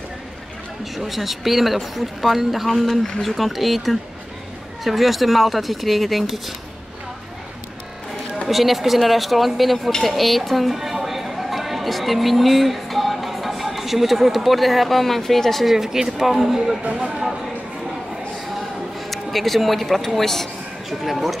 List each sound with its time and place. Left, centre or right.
0.9 s speech: centre
8.5 s speech: centre
15.7 s speech: centre
16.9 s speech: right
19.0 s a man's voice: centre